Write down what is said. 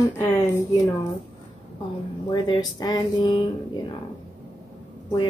And, you know, where they're standing, you know, where.